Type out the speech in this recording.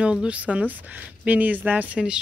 Olursanız, beni izlerseniz.